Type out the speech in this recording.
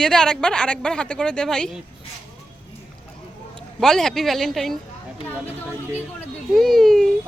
দিয়ে দে আরেকবার, আরেকবার হাতে করে দে ভাই। বল হ্যাপি ভ্যালেন্টাইন।